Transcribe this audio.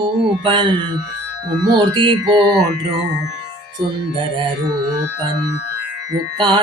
ரூபன் மும்மூர்த்தி போற்றும் சுந்தர ரூபன். முக்கா.